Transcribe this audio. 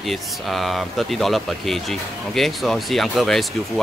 It's $30 per kg. Okay, so see uncle very skillful.